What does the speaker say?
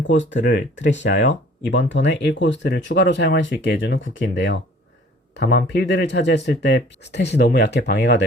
코스트를 trash하여 이번 턴에 1코스트를 추가로 사용할 수 있게 해주는 쿠키인데요. 다만 필드를 차지했을 때 stat이 너무 약해 방해가.